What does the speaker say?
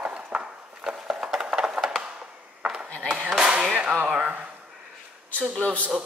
And I have here our 2 gloves of